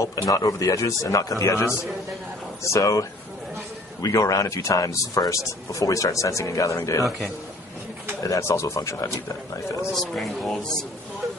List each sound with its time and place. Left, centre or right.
0.5 s speech: left
8.2 s speech: left
9.8 s speech: centre